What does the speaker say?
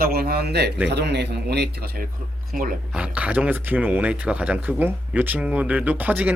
다고는 하는데 네. 가정 내에서는 ornate가 제일 큰 걸로 알고 있어요. 아, 가정에서 키우면 ornate가 가장 크고 이 친구들도 커지긴.